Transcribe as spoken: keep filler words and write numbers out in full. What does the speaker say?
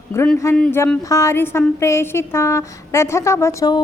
గృహ్ణన్ జంభారి సంప్రేషిత రథకవచో.